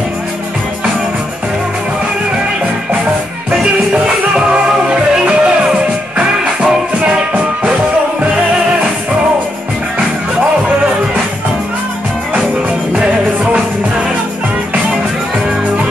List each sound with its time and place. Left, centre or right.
4.5 s music: centre
12.9 s music: right